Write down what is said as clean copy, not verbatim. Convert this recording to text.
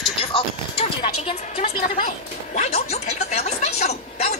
To give up. Don't do that, Jenkins. There must be another way. Why don't you take the family space shuttle? That would